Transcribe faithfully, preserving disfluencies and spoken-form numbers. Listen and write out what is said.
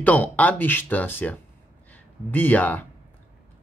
Então, a distância de A